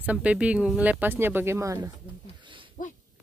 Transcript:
Sampai bingung lepasnya bagaimana.